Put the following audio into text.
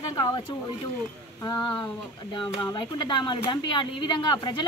కావచ్చు, ఇటు వైకుంఠ ధామాలు, డంప్ యార్డులు, ఈ విధంగా ప్రజల.